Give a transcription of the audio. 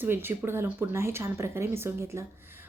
वेलची पूड घालून पुन्हा हे छान प्रकारे मिसळून घेतलं.